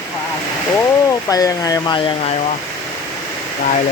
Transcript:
โอ้ ไปยังไงมายังไงวะ ตายเลย